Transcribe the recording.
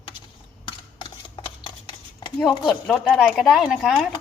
โยเกิร์ตรสอะไรก็ได้นะคะ